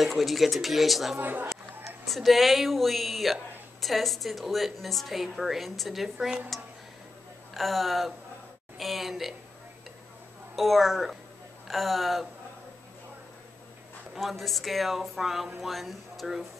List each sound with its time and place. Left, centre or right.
0.0 s a woman's voice: centre
1.1 s a woman's voice: right
1.9 s a woman's voice: centre
7.5 s a woman's voice: centre
10.5 s a woman's voice: centre
14.1 s a woman's voice: centre